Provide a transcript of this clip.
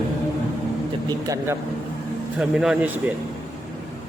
จะติดกันครับ เทอร์มินอล21